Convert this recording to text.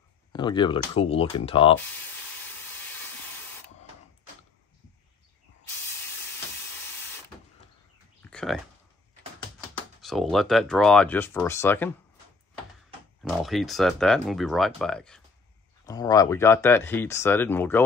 It'll give it a cool looking top. Okay, so we'll let that dry just for a second, and I'll heat set that, and we'll be right back. All right, we got that heat setted, and we'll go